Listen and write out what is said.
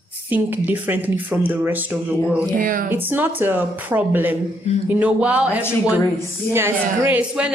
think differently from the rest of the world. Yeah. It's not a problem. You know, while everyone... Grace. Yeah, it's grace. When